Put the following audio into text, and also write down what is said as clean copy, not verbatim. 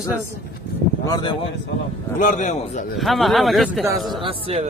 Ularda ham bor. Ularda ham bor. Hamma ketdi. Rossiyada.